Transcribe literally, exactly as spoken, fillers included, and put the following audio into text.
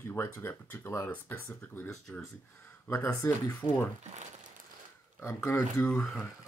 You right to that particular item, specifically this jersey. Like I said before, I'm gonna do.